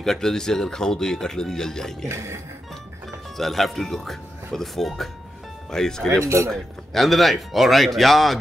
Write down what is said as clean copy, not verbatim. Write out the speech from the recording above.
Cutlery से अगर खाऊं तो ये कटलरी जल जाएंगे। So I'll have to look for the fork. भाई इसके लिए fork and the knife. All right, yeah.